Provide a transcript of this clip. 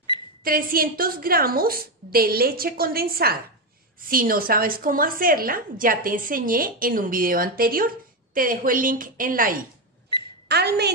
300 gramos de leche condensada. Si no sabes cómo hacerla, ya te enseñé en un video anterior. Te dejo el link en la i.